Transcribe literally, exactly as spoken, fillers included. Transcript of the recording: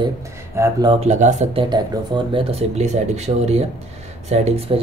App lock लगा सकते हैं टेक्नो फ़ोन में। तो simply setting show हो रही है, सेटिंग्स पे।